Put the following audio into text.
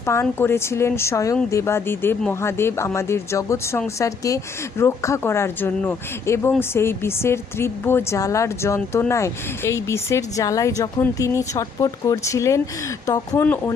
পান করেছিলেন স্বয়ং দেবাদিদেব মহাদেব আমাদের জগৎ সংসারকে রক্ষা করার জন্য। এবং সেই বিষের তীব্র জ্বালার যন্ত্রণায়, এই বিষের জ্বালায় যখন তিনি ছটফট করছিলেন, তখন।